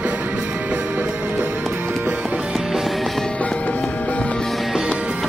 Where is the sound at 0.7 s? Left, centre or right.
Right.